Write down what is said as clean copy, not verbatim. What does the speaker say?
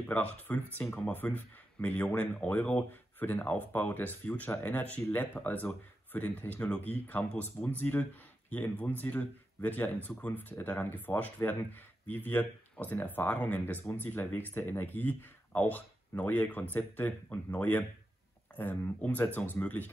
Gebracht 15,5 Millionen Euro für den Aufbau des Future Energy Lab, also für den Technologie-Campus Wunsiedel. Hier in Wunsiedel wird ja in Zukunft daran geforscht werden, wie wir aus den Erfahrungen des Wunsiedler Wegs der Energie auch neue Konzepte und neue Umsetzungsmöglichkeiten.